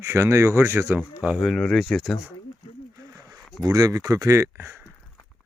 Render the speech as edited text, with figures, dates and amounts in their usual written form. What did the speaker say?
Şu anda yukarı çıktım. Kahvenin oraya çıktım. Burada bir köpeği.